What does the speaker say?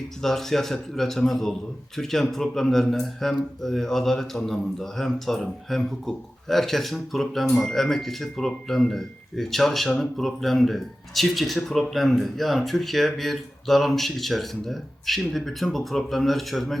İktidar siyaset üretemez oldu. Türkiye'nin problemlerine hem adalet anlamında hem tarım hem hukuk, herkesin problemi var. Emeklisi problemli, çalışanı problemli, çiftçisi problemli. Yani Türkiye bir daralmışlık içerisinde. Şimdi bütün bu problemleri çözmek